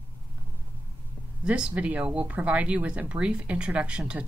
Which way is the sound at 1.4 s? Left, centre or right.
Centre.